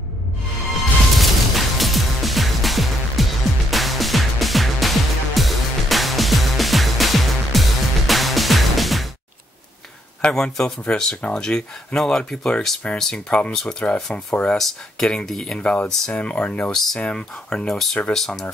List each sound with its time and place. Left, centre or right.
0.7 s music: centre
10.2 s speech: centre
13.3 s speech: left
14.6 s speech: centre
16.1 s speech: left; by 18.4 s centre